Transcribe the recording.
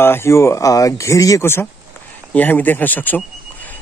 यो घेरिएको छ, यहाँ हामी देख्न सक्छौँ।